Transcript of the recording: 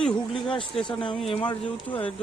হুগলিঘাট স্টেশনে আমি এমআর যেহেতু।